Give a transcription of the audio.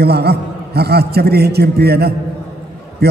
Кыайыылааҕа, Хахаачча бирииһин чөмпүйүөнэ.